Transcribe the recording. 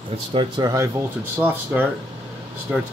That starts our high voltage soft start. Starts.